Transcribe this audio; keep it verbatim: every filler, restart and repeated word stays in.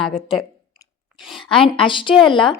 ಆಗುತ್ತೆ. ಆ್ಯಂಡ್ ಅಷ್ಟೇ ಅಲ್ಲ.